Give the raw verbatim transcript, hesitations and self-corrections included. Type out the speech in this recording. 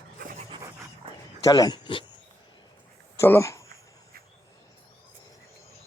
চলেন, চলো।